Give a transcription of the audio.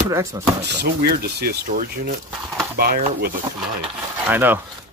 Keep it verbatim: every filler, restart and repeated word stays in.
Put Xmas on it. It's so weird to see a storage unit buyer with a knife. I know.